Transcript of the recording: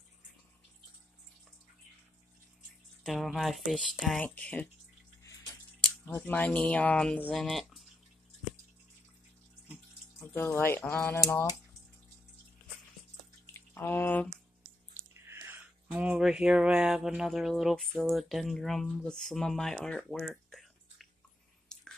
Down my fish tank with my neons in it. With the light on and off. Over here I have another little philodendron with some of my artwork.